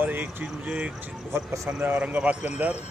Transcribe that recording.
और एक चीज़ मुझे एक चीज़ बहुत पसंद है औरंगाबाद के अंदर।